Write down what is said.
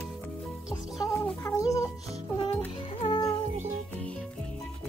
Just because I'm gonna probably use it. And then over here.